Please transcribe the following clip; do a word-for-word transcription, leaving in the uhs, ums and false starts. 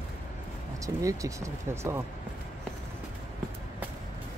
아침 일찍 시작해서.